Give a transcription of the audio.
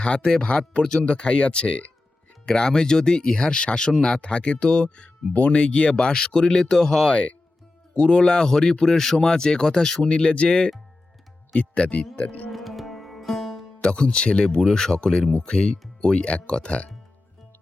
হাতে ভাত পর্যন্ত খাইয়াছে। গ্রামে যদি ইহার শাসন না থাকে তো বনে গিয়ে বাস করিলে তো হয়। কুরলা হরিপুরের সমাজ এ কথা শুনিলে যে, ইত্যাদি ইত্যাদি। তখন ছেলে বুড়ো সকলের মুখেই ওই এক কথা।